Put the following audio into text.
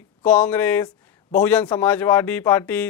Congress, Bahujan Samajwadi party,